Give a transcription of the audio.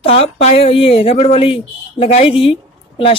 ये रबड़ वाली लगाई थी।